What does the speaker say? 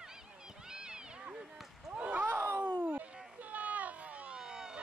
Oh!